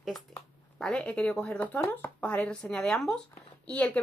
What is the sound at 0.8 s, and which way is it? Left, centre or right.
Speech, centre.